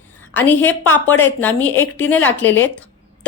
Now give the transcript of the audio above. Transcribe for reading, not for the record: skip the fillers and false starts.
आणि हे पापड आहेत ना, मी एकटीने लाटलेले आहेत.